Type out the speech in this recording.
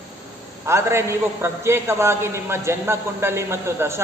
ಆದರೆ ನೀವು ಪ್ರತ್ಯೇಕವಾಗಿ ನಿಮ್ಮ ಜನ್ಮ ಕುಂಡಲಿ ಮತ್ತು ದಶಾ.